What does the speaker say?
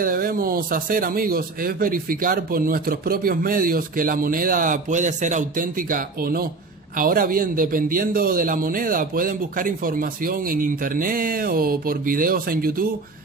Debemos hacer, amigos, es verificar por nuestros propios medios que la moneda puede ser auténtica o no. Ahora bien, dependiendo de la moneda, pueden buscar información en internet o por videos en YouTube.